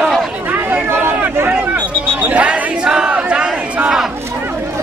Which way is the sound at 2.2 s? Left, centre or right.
Centre.